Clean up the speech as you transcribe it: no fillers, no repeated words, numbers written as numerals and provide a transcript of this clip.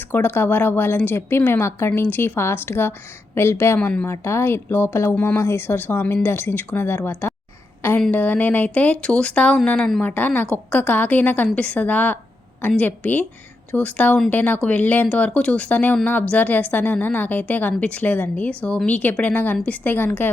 కూడా కవర్ అవ్వాలని చెప్పి మేము అక్కడి నుంచి ఫాస్ట్గా వెళ్ళిపోయామన్నమాట, లోపల ఉమామహేశ్వర స్వామిని దర్శించుకున్న తర్వాత. అండ్ నేనైతే చూస్తూ ఉన్నానన్నమాట, నాకు ఒక్క కాకైనా కనిపిస్తుందా అని చెప్పి చూస్తూ ఉంటే నాకు వెళ్ళేంత వరకు చూస్తూనే ఉన్నా, అబ్జర్వ్ చేస్తూనే ఉన్నా, నాకైతే కనిపించలేదండి. సో మీకు ఎప్పుడైనా కనిపిస్తే కనుక.